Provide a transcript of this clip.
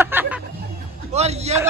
और ये।